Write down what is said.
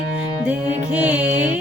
দেখি।